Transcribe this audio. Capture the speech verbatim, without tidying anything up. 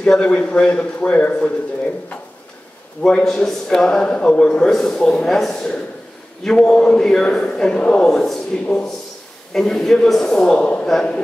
Together we pray the prayer for the day. Righteous God, our merciful Master, you own the earth and all its peoples, and you give us all that